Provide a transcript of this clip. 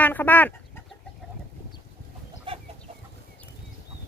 าน เข้าบ้าน